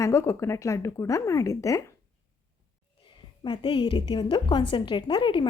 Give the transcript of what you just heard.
Mango coconut laddu ಕೂಡ ಮಾಡಿದ್ದೆ. ಮತ್ತು ಈ ರೀತಿ ಒಂದು ಕಾನ್ಸಂಟ್ರೇಟ್ನ ರೆಡಿ.